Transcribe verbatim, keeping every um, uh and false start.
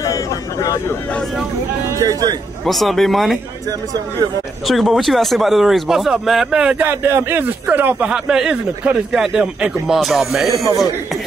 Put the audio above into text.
K J. What's up, Big Money? Tell me something good, man. Trigger boy, what you got to say about the race, boy? What's up, man? Man, goddamn, Izzy straight off the hot, man. Izzy to cut his goddamn ankle mod off, man. This motherfucker.